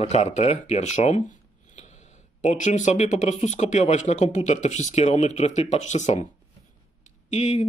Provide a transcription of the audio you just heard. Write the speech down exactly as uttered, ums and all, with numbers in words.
Na kartę pierwszą, po czym sobie po prostu skopiować na komputer te wszystkie romy, które w tej paczce są. I